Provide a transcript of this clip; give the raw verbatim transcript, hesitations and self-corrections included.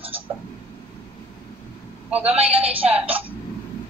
O gamay gani siya.